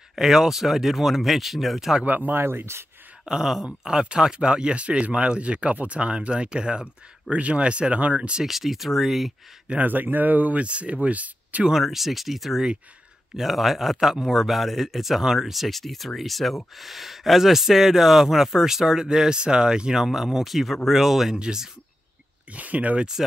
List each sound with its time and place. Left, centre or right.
0.1 s speech: centre
2.0 s speech: right
2.3 s speech: right
3.3 s speech: centre; by 8.4 s right
8.5 s speech: centre
9.8 s speech: right
11.8 s speech: centre
21.4 s speech: centre
22.5 s speech: right